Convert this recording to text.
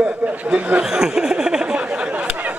दिल में।